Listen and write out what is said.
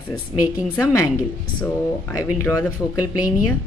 Making some angle. So I will draw the focal plane here.